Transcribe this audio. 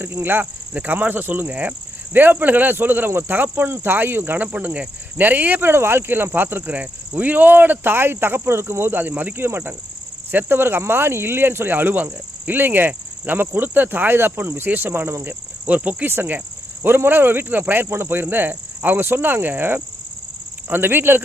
இருக்கீங்களா? இந்த கமெண்ட்ஸை சொல்லுங்க. தேவ பிள்ளைகளை சொல்லுகிற உங்க தகப்பன் தாயும் கனம் பண்ணுங்க. நிறைய பேரோட வாழ்க்கையில் நான் பார்த்துருக்கிறேன், உயிரோட தாய் தகப்பன் இருக்கும்போது அதை மதிக்கவே மாட்டாங்க. செத்தவருக்கு அம்மா நீ இல்லையேன்னு சொல்லி அழுவாங்க. இல்லைங்க, நம்ம கொடுத்த தாய் தகப்பன் விசேஷமானவங்க, ஒரு பொக்கிஷங்க. ஒரு முறை ஒரு வீட்டில் நான் ப்ரேயர் பண்ண போயிருந்தேன். அவங்க சொன்னாங்க, அந்த வீட்டில் இருக்கிற